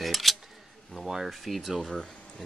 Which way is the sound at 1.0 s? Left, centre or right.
Centre.